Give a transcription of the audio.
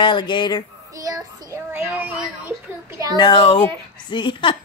Alligator. See you later, you poopy alligator. No. See.